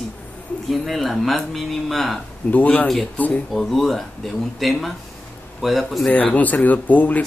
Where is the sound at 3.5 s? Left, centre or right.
Centre.